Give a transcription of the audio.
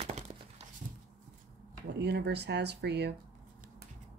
What universe has for you.